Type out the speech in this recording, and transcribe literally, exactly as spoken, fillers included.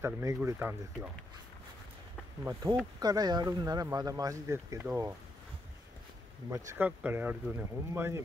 たら巡れたんですよ。まあ遠くからやるんならまだマシですけど、まあ近くからやるとね、ほんまに。